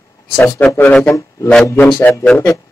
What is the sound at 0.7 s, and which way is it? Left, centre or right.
A man's voice, left.